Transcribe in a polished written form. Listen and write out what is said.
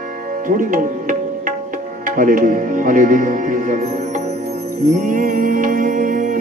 थोड़ी volume. Hallelujah, hallelujah, praise the Lord.